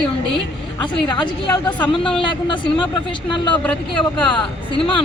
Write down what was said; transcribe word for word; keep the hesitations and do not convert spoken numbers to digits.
ఉండి అసలు ఈ రాజకీయాలతో సంబంధం లేకుండా సినిమా ప్రొఫెషనల్లో బ్రతికే ఒక సినిమా.